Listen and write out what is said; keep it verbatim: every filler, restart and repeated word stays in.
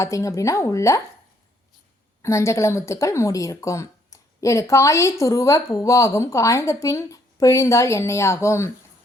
பார்த்தீங்க அப்படின்னா உள்ள மஞ்சள் கலர் முத்துக்கள் மூடி இருக்கும். ஏழு, காயை துருவ பூவாகும், காய்ந்த பின் பிழிந்தால் எண்ணெயாகும்.